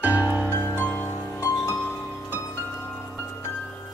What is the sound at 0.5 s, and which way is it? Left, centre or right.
Music, left.